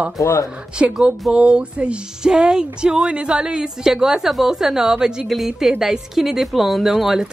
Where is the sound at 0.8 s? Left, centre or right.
Centre.